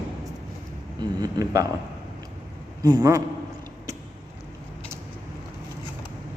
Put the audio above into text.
ลืมเปล่าอ่ะ มาก